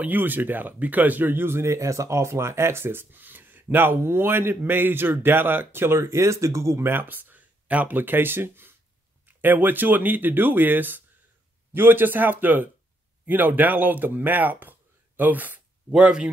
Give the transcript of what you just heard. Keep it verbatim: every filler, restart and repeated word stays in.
Use your data because you're using it as an offline access. Now, one major data killer is the Google Maps application. And what you will need to do is you will just have to, you know, download the map of wherever you